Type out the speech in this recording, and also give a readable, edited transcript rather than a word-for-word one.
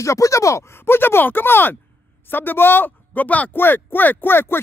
Push the ball. Push the ball. Come on. Stop the ball. Go back. Quick, quick, quick, quick.